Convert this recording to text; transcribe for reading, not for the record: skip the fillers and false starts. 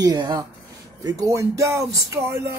Yeah. You're going down, Stylo.